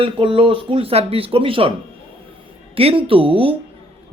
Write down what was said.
করলো school service commission, কিন্তু।